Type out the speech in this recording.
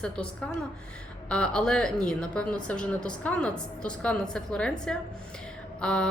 Це Тоскана. Але ні, напевно, це вже не Тоскана. Тоскана — це Флоренція.